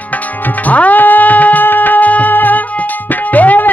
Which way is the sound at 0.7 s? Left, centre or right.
Left.